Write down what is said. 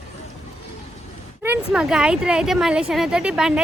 Friends మా గాయత్రి అయితే మల్లేశన్నతోటి బండి.